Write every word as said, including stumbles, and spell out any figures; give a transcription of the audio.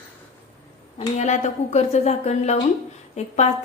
आणि याला आता कुकरचं झाकण लावून एक पाच.